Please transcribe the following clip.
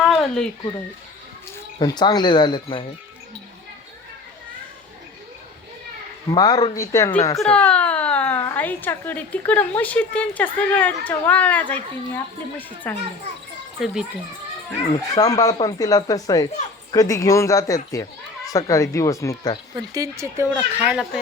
लई कुठं. पण चांगले झालेत नाही, मारून त्यांना असं. तिकडं आईच्याकडे तिकडं म्हशी त्यांच्या सगळ्यांच्या वाळ्या जायते, मी आपली म्हशी चांगली तब्येतीने. सांभाळ पण तिला तसं आहे, कधी घेऊन जातात ते, सकाळी दिवस निघतात. पण त्यांचे तेवढं खायला.